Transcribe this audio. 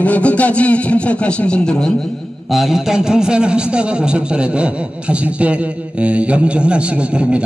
그리고 끝까지 참석하신 분들은 일단 등산을 하시다가 오셨더라도 가실 때 염주 하나씩을 드립니다.